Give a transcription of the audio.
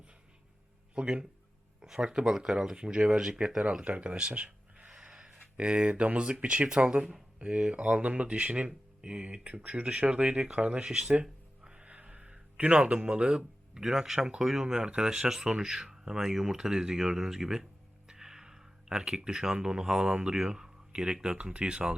Bugün farklı balıklar aldık. Mücevher cikletler aldık arkadaşlar. Damızlık bir çift aldım. Aldığımda dişinin tüpçüğü dışarıdaydı. Karnı şişti. Dün aldım balığı. Dün akşam koydum ve arkadaşlar sonuç. Hemen yumurta dizdi gördüğünüz gibi. Erkek de şu anda onu havalandırıyor. Gerekli akıntıyı sağlıyor.